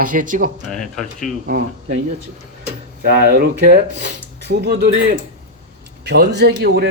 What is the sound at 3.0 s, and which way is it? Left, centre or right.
Speech, right.